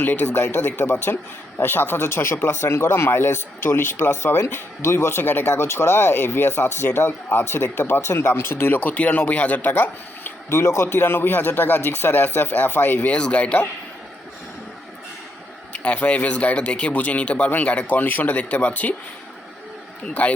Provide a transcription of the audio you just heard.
Latest গাড়িটা দেখতে পাচ্ছেন, 7600 প্লাস রান করা, মাইলেজ 40 প্লাস পাবেন, 2 বছর গাড়ির কাগজ করা, এবিএস আছে যেটা আছে দেখতে পাচ্ছেন। দাম হচ্ছে 2,93,000 টাকা, 2,93,000 টাকা। জিক্সার SF FI ABS গাড়িটা, এফআই এবিএস গাড়িটা দেখে বুঝে নিতে পারবেন। গাড়ির কন্ডিশনটা দেখতে পাচ্ছি গাড়ি।